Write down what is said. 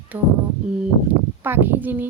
তো পাখি জিনিস।